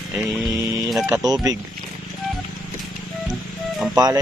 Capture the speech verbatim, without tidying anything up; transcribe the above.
Eh, nagkatubig. Ang palay.